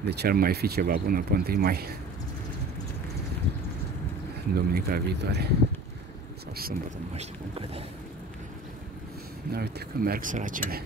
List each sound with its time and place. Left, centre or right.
0.0 s speech: right
4.6 s speech: right
7.2 s speech: right
9.5 s speech: right